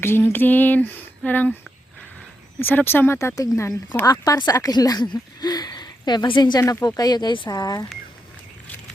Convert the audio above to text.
Green green. Parang ang sarap sa mata tignan. Kung para sa akin lang. Kaya pasensya na po kayo, guys, ha.